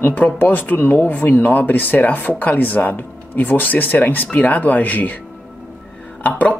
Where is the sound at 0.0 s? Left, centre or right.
Left.